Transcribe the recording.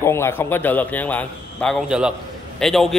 Con là không có trợ lực nha các bạn, ba con trợ lực. Edo.